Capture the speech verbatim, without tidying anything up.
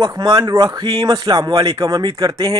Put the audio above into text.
रहमान रहीम। अस्सलाम वालेकुम। उम्मीद करते हैं।